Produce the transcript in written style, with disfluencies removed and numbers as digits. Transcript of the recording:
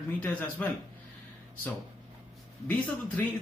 Meters as well. So these are the three